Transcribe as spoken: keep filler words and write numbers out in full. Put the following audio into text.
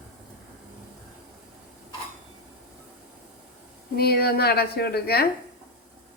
ഇനി ഇതൊന്ന് അടച്ചു കൊടുക്കുക.